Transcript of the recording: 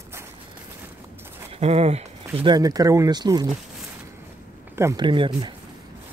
Здание караульной службы. Там примерно.